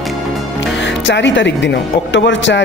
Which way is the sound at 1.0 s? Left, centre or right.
Left.